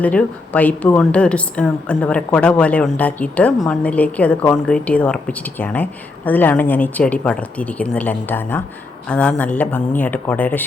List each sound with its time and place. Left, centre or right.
0.0 s a woman's voice: centre